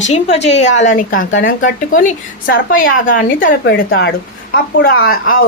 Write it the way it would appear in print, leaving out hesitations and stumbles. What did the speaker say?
నశింపజేయాలని కంకణం కట్టుకొని సర్పయాగాన్ని తలపెడతాడు. అప్పుడు ఆ